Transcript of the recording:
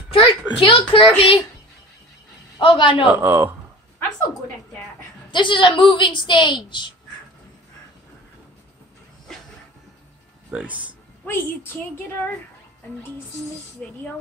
Kill Kirby! Oh god, no. Uh-oh. I'm so good at that. This is a moving stage. Nice. Wait, you can't get our undies in this video?